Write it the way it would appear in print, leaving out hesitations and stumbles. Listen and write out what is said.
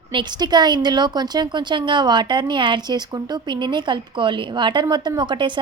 Next ఇక ఇందులో కొంచెం కొంచెంగా వాటర్ని యాడ్ చేసుకుంటూ పిండిని కలుపుకోవాలి. వాటర్ మొత్తం ఒకటేసారి.